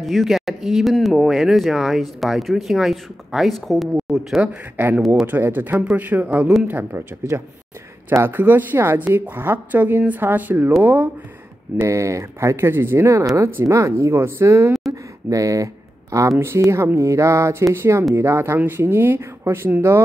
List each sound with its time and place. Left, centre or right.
0.0 s speech: centre
4.7 s speech: right
8.1 s speech: right
11.8 s speech: right
14.9 s a sound: right
16.3 s speech: right